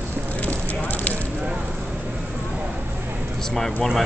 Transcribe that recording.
This is one of my